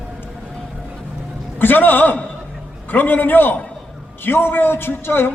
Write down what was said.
그자는 그러면은요, 기업의 출자.